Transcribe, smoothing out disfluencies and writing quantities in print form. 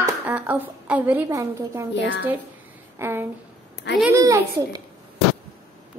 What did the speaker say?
Of every pancake and taste it, and he really likes it.